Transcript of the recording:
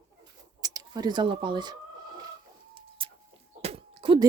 Порізала палець. Куди?